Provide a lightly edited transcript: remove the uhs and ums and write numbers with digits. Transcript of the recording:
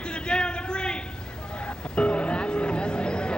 To the day on the green.